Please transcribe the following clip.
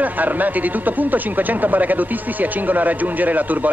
Armati di tutto punto, 500 paracadutisti si accingono a raggiungere la turbolenza.